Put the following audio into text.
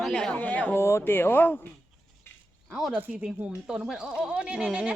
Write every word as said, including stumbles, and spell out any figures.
โอ้เตี๋ยว เอาเดี๋ยวพี่ไปหุ่มต้นเพิ่นโอ้โอ้โอ้นี่นี่นี่